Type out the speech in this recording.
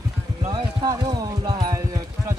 Los tag thiab los hais.